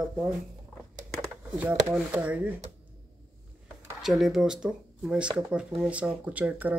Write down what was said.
Japan का है ये। चलिए दोस्तों, मैं इसका परफॉर्मेंस आपको चेक करा।